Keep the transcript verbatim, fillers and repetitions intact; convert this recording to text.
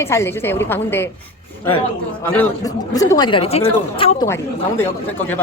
잘 내주세요. 우리 광운대 네. 안 그래도 무슨 동아리라 그랬지? 안 그래도 창업 동아리. 광운대 역세권 개발.